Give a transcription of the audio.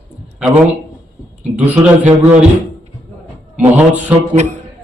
এবং 2রা ফেব্রুয়ারি মহোৎসব।